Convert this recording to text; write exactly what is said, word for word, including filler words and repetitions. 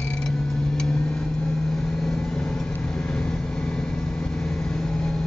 (no speech)